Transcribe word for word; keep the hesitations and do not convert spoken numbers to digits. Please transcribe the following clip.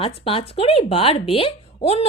পাঁচ পাঁচ করেই বাড়বে, অন্য।